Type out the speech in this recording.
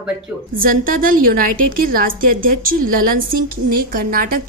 खबर की ओर। जनता दल यूनाइटेड के राष्ट्रीय अध्यक्ष ललन सिंह ने कर्नाटक